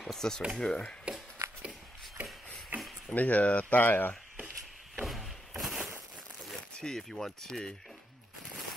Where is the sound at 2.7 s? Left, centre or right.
Right.